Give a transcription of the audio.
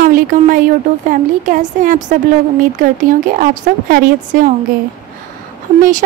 अस्सलाम my YouTube family, कैसे हैं आप सब लोग? उम्मीद करती हूँ कि आप सब खैरियत से होंगे। हमेशा।